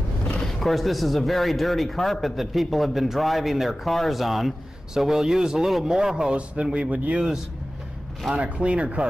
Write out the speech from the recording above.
Of course, this is a very dirty carpet that people have been driving their cars on, so we'll use a little more Host than we would use on a cleaner carpet.